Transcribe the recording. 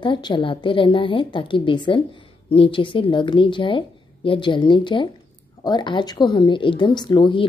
चलाते रहना है ताकि बेसन नीचे से लग नहीं जाए या जल नहीं जाए, और आँच को हमें एकदम स्लो ही।